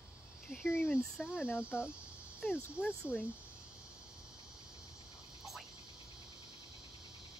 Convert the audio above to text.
I could hear him inside, and I thought, what is whistling? Oh, wait.